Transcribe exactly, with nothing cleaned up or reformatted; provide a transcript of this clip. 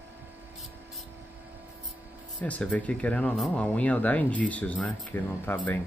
É, você vê que, querendo ou não, a unha dá indícios, né? Que não tá bem.